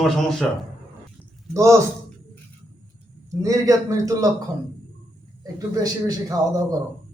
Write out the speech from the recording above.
তোমার সমস্যা? দোস্ত, নির্ঘাত মৃত্যুর লক্ষণ, একটু বেশি বেশি খাওয়া দাওয়া করো।